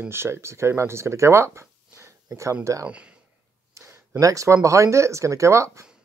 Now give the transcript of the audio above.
Shapes. Okay, mountain's going to go up and come down. The next one behind it is going to go up.